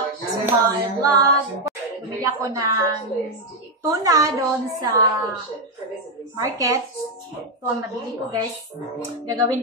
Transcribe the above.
My vlog. Bumili ako ng tuna doon sa market. Ito ang nabili ko, guys. Gagawin